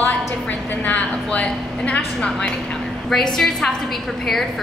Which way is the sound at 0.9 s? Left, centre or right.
Centre.